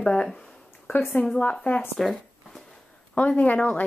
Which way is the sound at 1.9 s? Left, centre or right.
Centre.